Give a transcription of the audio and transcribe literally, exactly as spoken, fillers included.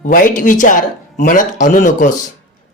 वाईट विचार मनात आणू नकोस.